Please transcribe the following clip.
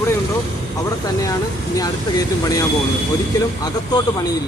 എവിടെയുണ്ടോ അവിടെ തന്നെയാണ് ഇനി അടുത്ത ഗേറ്റും പണിയാൻ പോകുന്നത്. ഒരിക്കലും അകത്തോട്ട് പണിയില്ല.